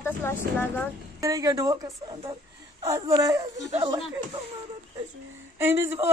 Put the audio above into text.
7 لَچھ چھِ لگان۔ ڈوکس اندر۔ از برائے حضرت اللہ کٔرۍتو مدد اَسہِ۔ أمِس۔